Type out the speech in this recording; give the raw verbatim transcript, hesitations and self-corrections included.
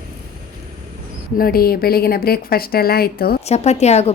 ನೋಡಿ, ಬೆಳಗಿನ ಬ್ರೇಕ್ಫಾಸ್ಟ್ ಎಲ್ಲ ಆಯಿತು. ಚಪಾತಿ ಹಾಗೂ.